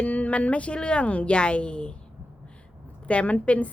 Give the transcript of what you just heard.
มันไม่ใช่เรื่องใหญ่ แต่มันเป็น